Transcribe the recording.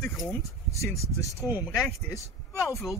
De grond, sinds de stroom recht is, wel veel.